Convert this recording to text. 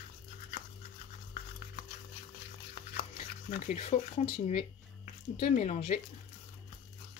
Donc il faut continuer de mélanger.